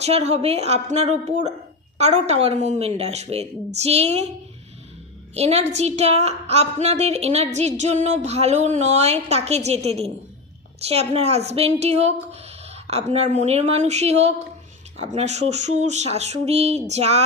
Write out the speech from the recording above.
হবে আপনার ওপর আরও টাওয়ার মুভমেন্ট আসবে। যে এনার্জিটা আপনাদের এনার্জির জন্য ভালো নয় তাকে যেতে দিন। সে আপনার হাজব্যান্ডই হোক, আপনার মনের মানুষই হোক, আপনার শ্বশুর শাশুড়ি, যা।